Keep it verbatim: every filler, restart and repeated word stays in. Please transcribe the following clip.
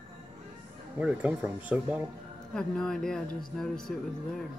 Where did it come from? Soap bottle? I have no idea. I just noticed it was there.